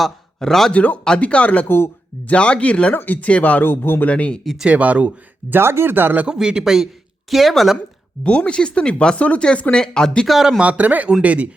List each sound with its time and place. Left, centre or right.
0.3 s speech: centre
0.7 s speech: left
1.6 s speech: left
2.2 s speech: left
2.9 s speech: left
3.6 s speech: left
4.0 s speech: left
4.6 s speech: right
5.5 s speech: right
6.2 s a man's voice: centre
7.8 s speech: left
9.7 s speech: centre
10.2 s speech: centre
10.6 s speech: right